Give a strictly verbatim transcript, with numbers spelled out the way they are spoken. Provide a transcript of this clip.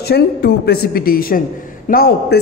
To precipitation. Now.